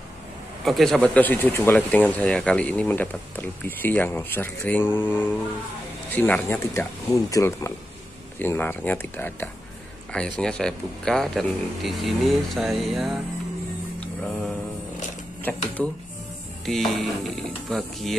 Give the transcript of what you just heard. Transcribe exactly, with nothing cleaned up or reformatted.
Oke sahabat Kosijo, jumpa lagi dengan saya. Kali ini mendapat televisi yang sering sinarnya tidak muncul teman, sinarnya tidak ada. Akhirnya saya buka dan di sini saya eh, cek itu di bagian.